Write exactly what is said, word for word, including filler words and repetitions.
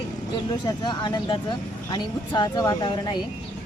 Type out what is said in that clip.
जल्लोषाचं, आनंदाचं आणि उत्साहाचं वातावरण आहे.